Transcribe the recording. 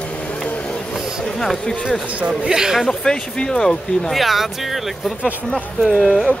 Nou, succes. Ja. Ga je nog feestje vieren ook hierna? Ja, tuurlijk. Want het was vannacht ook.